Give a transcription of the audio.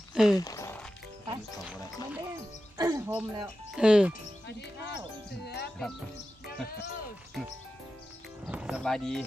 เออ เขาบ่ได้ มันแดง โฮมแล้ว เออ สบายดี